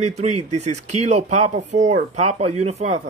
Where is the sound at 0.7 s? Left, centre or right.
Right.